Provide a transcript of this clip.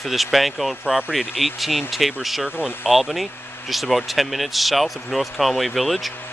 For this bank-owned property at 18 Tabor Circle in Albany, just about 10 minutes south of North Conway Village.